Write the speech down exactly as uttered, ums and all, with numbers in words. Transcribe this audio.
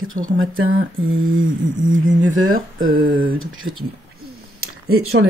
quatre heures au matin, il, il est neuf heures, euh, donc je suis fatiguée. Et sur la